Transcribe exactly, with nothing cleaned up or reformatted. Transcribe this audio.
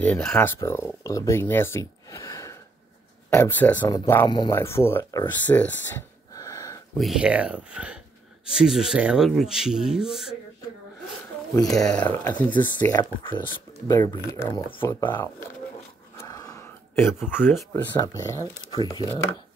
In the hospital with a big nasty abscess on the bottom of my foot, or cyst. We have Caesar salad with cheese. We have, I think this is the apple crisp. Better be, or I'm gonna flip out. Apple crisp, it's not bad. It's pretty good.